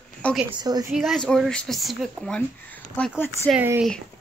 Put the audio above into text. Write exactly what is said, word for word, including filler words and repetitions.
Okay, so if you guys order a specific one, like let's say.